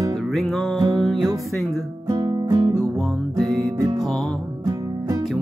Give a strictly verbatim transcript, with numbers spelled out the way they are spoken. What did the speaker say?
The ring on your finger will one day be pawned. Can